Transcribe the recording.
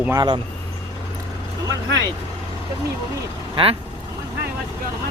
มาแล้วนะ น้ำมันให้จะมีบ่มี ฮะ น้ำมันให้ว่าสิเอาน้ำมัน